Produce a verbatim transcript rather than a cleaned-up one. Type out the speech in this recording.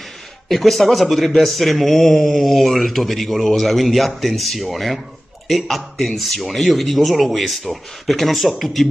E questa cosa potrebbe essere molto pericolosa, quindi attenzione. E attenzione, io vi dico solo questo, perché non so tutti i